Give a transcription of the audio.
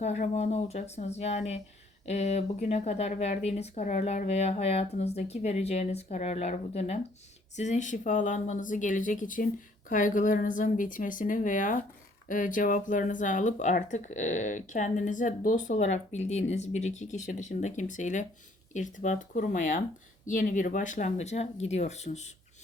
Kahramanı olacaksınız. Yani bugüne kadar verdiğiniz kararlar veya hayatınızdaki vereceğiniz kararlar bu dönem sizin şifalanmanızı, gelecek için kaygılarınızın bitmesini veya cevaplarınızı alıp artık kendinize dost olarak bildiğiniz bir iki kişi dışında kimseyle irtibat kurmayan yeni bir başlangıca gidiyorsunuz.